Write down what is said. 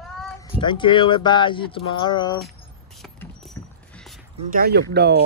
Thank you, bye bye, see you tomorrow. Cháu dục đồ.